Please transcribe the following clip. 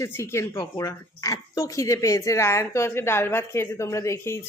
Chicken pakora. এত খিদে পেয়েছে। রায়ান তো আজকে ডাল ভাত খেয়েছে, তোমরা দেখেই।